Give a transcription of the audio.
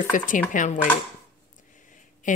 15-pound weight.